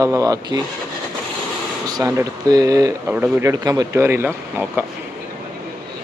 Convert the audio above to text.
ബാക്കി ഉസ്താദിന്റെ അടുത്ത് അവിടെ വീഡിയോ എടുക്കാൻ പറ്റുമോ അറിയില്ല, നോക്കാം.